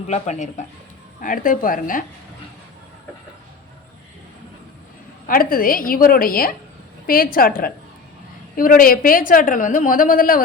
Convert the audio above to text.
சிம்பிளாக பண்ணியிருப்பேன். அடுத்தது பாருங்கள். அடுத்தது இவருடைய பேச்சாற்றல். இவருடைய பேச்சாற்றல் வந்து முதல்ல.